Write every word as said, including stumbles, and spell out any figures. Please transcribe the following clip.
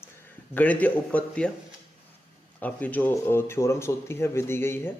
गणितीय उपपत्तियां, आपकी जो थ्योरम्स होती है वे दी गई है।